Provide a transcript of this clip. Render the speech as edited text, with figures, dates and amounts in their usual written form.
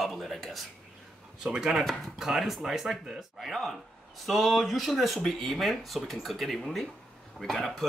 Double it, I guess. So we're gonna cut and slice like this. Right on. So usually this will be even, so we can cook it evenly. We're gonna put